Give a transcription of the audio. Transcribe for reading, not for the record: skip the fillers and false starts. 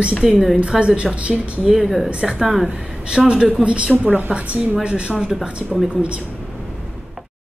Citer une phrase de Churchill qui est certains changent de conviction pour leur parti, moi je change de parti pour mes convictions.